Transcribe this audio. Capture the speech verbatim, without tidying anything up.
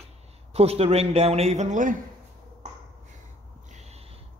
Push the ring down evenly.